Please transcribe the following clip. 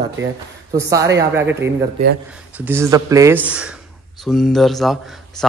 आते हैं, तो सारे यहाँ पे आके ट्रेन करते हैं। So this is the place, सुंदर सा।